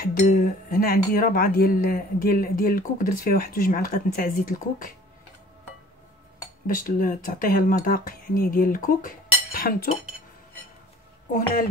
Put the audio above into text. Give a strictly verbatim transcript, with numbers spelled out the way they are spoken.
واحد هنا عندي ربعه ديال ديال ديال الكوك، درت فيها واحد جوج معلقات نتاع زيت الكوك باش تعطيها المذاق يعني ديال الكوك، طحنته. وهنا.